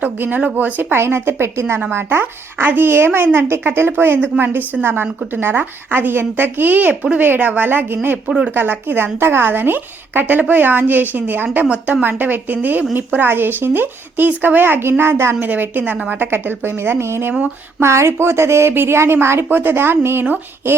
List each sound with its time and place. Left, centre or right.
0.0 s a woman's voice: right
8.3 s speech: centre
8.5 s a woman's voice: right
11.6 s speech: centre
12.0 s a woman's voice: right
15.4 s a woman's voice: right